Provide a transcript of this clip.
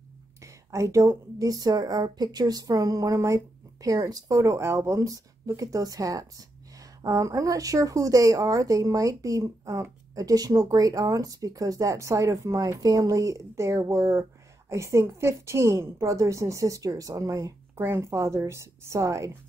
These are pictures from one of my parents' photo albums. Look at those hats. I'm not sure who they are. They might be additional great aunts, because that side of my family, there were, I think, 15 brothers and sisters on my grandfather's side.